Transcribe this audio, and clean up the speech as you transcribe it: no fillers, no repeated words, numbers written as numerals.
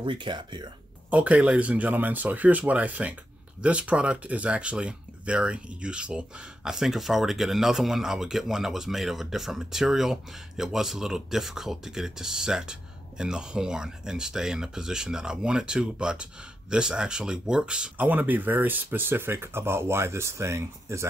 Recap here. Okay, ladies and gentlemen, so here's what I think. This product is actually very useful. I think if I were to get another one, I would get one that was made of a different material. It was a little difficult to get it to set in the horn and stay in the position that I want it to, but this actually works. I want to be very specific about why this thing is